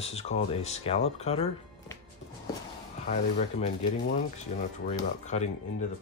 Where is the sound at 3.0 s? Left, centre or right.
Centre.